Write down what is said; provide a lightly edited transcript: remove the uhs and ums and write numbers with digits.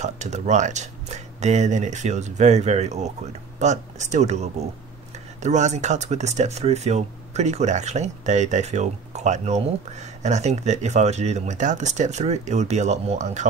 Cut to the right. There then it feels very, very awkward, but still doable. The rising cuts with the step through feel pretty good actually. They feel quite normal, and I think that if I were to do them without the step through, it would be a lot more uncomfortable.